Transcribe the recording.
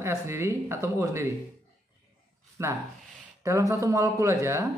S sendiri, atom O sendiri. Nah, dalam satu molekul aja,